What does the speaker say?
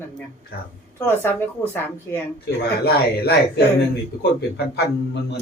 นั่นแหม ครับ โทรศัพท์แม่ครูสามเครื่อง คือว่าไล่เครื่องหนึ่งนี่เป็นคนเป็นพันๆหมื่นๆ